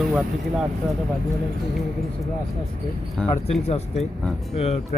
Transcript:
वाहतुकीला अडचण, आता भाजीवाल्यांचं हे वगैरे सगळं असं असते, अडचणीचं असते.